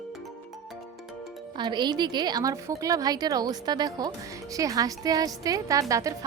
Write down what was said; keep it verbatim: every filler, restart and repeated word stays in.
আর এইদিকে আমার ফোকলা ভাইটার অবস্থা দেখো, সে হাসতে হাসতে তার দাঁতের।